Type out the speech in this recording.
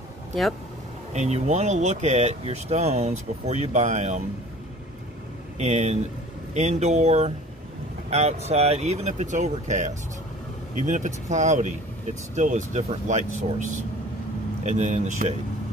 Yep. And you want to look at your stones before you buy them in indoor, outside, even if it's overcast, even if it's cloudy, it still is different light source. And then in the shade.